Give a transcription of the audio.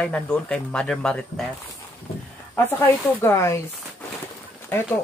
Nandoon kay Mother Marites. At saka ito guys. Ito.